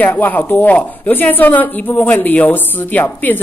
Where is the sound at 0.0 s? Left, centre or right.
Left.